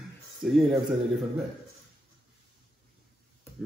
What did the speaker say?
So you ain't never touched that dick from the back.